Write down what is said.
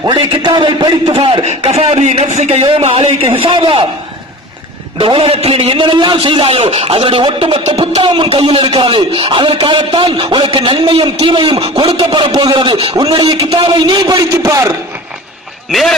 உன்னுடைய கிதாபை படித்து பார். கஃபாபி நஃப்ஸிக யௌம அலைக ஹிசாபா. இந்த உலகத்தில் நீ என்னவெல்லாம் செய்தாயோ அதனுடைய ஒட்டுமொத்த புத்தகம் உன் கையில் இருக்கிறது. அதற்காகத்தான் உனக்கு நன்மையும் தீமையும் கொடுக்கப்பட போகிறது. உன்னுடைய கிதாபை நீ படித்து பார். நேர.